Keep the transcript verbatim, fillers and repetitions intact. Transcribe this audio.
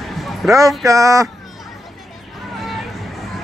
Krówka!